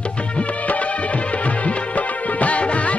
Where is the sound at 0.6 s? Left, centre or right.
Left.